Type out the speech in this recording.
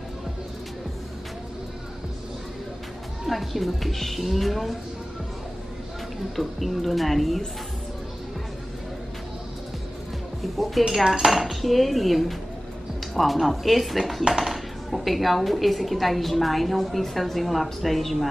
Aqui no queixinho, no topinho do nariz. E vou pegar aquele... Qual? Não, esse daqui. Vou pegar esse aqui da Ismine, é um pincelzinho lápis da Ismine.